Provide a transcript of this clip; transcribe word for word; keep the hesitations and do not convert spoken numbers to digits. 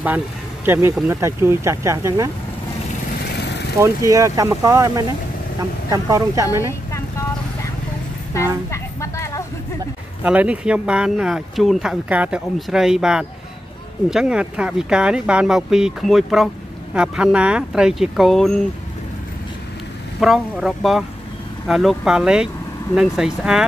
បានចេះមានកំណត់ថាជួយចាស់ចាស់អញ្ចឹងណា។ អូនជាកម្មករមែនទេ? កម្មកម្មកររោងចក្រមែនទេ? កម្មកររោងចក្រពូ តែរោងចក្របិទហើយឥឡូវ។ ឥឡូវនេះខ្ញុំបានជូនថវិកាទៅអ៊ំស្រីបាទ។ អញ្ចឹងថវិកានេះបានមកពីក្មួយប្រុសផាណា ត្រូវជាកូនប្រុសរបស់លោកប៉ាលេកនិងស្រីស្អាត។